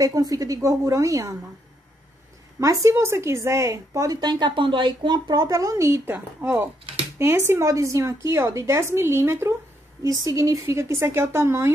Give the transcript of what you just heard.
Com fita de gorgurão e ama. Mas se você quiser, pode estar encapando aí com a própria lonita, ó. Tem esse moldezinho aqui, ó, de 10 milímetros. Isso significa que isso aqui é o tamanho.